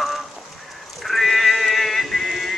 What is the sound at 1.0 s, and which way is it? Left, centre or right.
Music, centre.